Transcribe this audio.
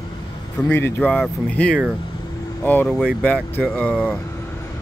For me to drive from here all the way back to